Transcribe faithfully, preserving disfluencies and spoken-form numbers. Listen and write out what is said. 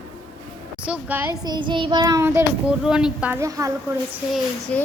So guys, এই যে এইবার আমাদের গরু অনেক বাজে হাল করেছে, এই যে।